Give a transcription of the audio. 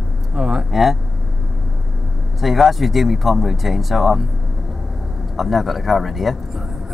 Alright. Yeah? So you've asked me to do my pom routine, so I've now got the car ready, yeah?